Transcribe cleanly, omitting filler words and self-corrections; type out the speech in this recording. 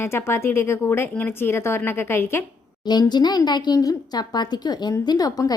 ചപ്പാത്തിയുടെയൊക്കെ കൂടെ ഇങ്ങനെ ചീരത്തോരനൊക്കെ കഴിക്കാൻ. ലഞ്ചിനാ ഉണ്ടാക്കിയെങ്കിലും ചപ്പാത്തിക്കോ എന്തിന്റെ ഒപ്പം.